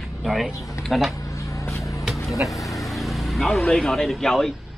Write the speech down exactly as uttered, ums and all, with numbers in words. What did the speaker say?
Rồi, lên đây. Lên đây. Nói luôn đi, ngồi đây được rồi.